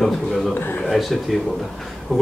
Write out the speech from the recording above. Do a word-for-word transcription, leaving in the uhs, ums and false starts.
გაზაფხული, აი ესეთი იყო და.